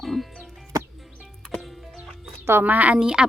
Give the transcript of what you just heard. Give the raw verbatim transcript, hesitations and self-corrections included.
ต่อมาอันนี้